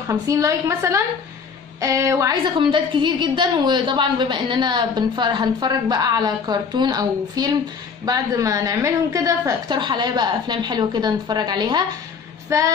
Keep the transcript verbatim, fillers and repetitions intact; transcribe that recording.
خمسين like مثلا. آه وعايزه كومنتات كتير جدا. وطبعا بما اننا بنفر... هنتفرج بقى على كرتون أو فيلم بعد ما نعملهم كده، فاقترحوا عليا بقى أفلام حلوة كده نتفرج عليها. ف.